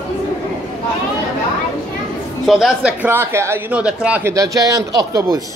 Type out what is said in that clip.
So that's the kraken, you know the kraken, the giant octopus.